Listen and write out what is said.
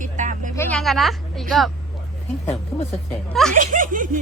ติดตามเลย เพลงยังกันนะ อีกรอบ เพลงเติมขึ้นมาแสง